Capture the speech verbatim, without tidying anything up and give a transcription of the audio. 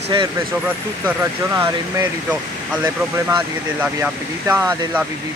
Serve soprattutto a ragionare in merito alle problematiche della viabilità, della vivibilità.